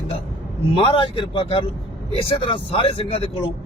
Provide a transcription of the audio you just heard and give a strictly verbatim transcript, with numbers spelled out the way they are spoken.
مہاراج کرپا کرن، اسے طرح سارے سنگھاں دے کولوں۔